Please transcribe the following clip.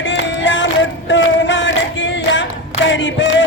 മുട്ടുമടക്കില്ല, കരി.